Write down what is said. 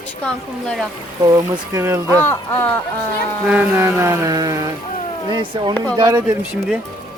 Çıkan kumlara. Kovamız kırıldı. Aa, aa, aa. Na na na na. Neyse, onu idare edelim şimdi.